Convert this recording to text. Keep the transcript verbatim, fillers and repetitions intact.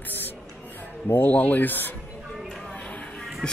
More lollies.